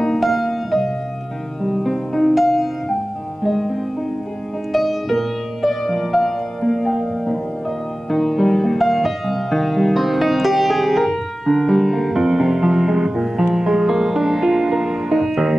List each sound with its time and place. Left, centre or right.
0.0 s music: centre
4.7 s music: centre